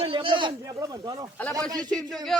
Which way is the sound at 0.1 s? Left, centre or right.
Right.